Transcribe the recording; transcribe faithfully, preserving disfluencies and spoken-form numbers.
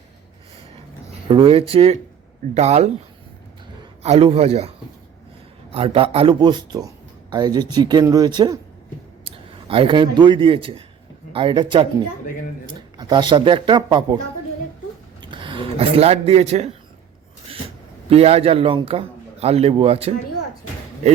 রয়েছে ডাল, আলু ভাজা আর তা আলু পোস্ত, আর এই যে চিকেন রয়েছে, আর এখানে দই দিয়েছে, আর এটা চাটনি, আর তার সাথে একটা পাঁপড়, আর স্যালাড দিয়েছে, পেঁয়াজ আর লঙ্কা আর লেবু আছে। এই।